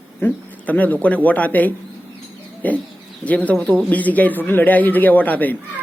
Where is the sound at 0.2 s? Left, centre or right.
Left.